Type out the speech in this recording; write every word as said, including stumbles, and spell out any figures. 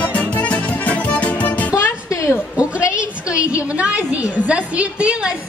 Баштою української гімназії засвітилася.